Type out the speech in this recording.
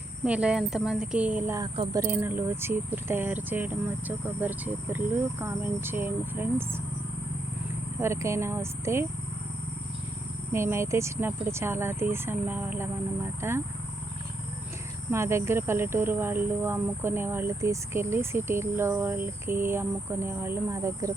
మీలో ఎంతమందికి ఇలా కొబ్బరినలు చీపురు తయారు చేయడం వచ్చో కొబ్బరి చీపుర్లు కామెంట్ చేయండి ఫ్రెండ్స్, ఎవరికైనా వస్తే. మేమైతే చిన్నప్పుడు చాలా తీసి అమ్మేవాళ్ళం అన్నమాట. మా దగ్గర పల్లెటూరు వాళ్ళు అమ్ముకునే వాళ్ళు తీసుకెళ్ళి సిటీల్లో వాళ్ళకి అమ్ముకునే వాళ్ళు మా దగ్గర.